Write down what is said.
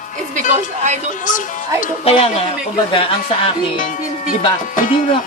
It's because I don't want Kaya nga, kumbaga, ang sa akin, di ba, hindi mo.